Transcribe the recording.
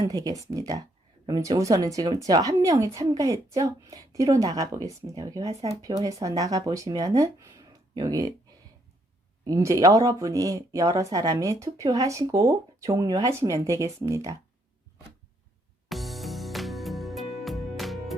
되겠습니다. 그러면 우선은 지금 저 한 명이 참가했죠? 뒤로 나가 보겠습니다. 여기 화살표 해서 나가 보시면은 여기 이제 여러 사람이 투표하시고 종료하시면 되겠습니다.